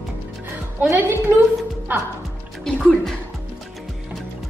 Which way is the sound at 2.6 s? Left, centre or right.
Centre.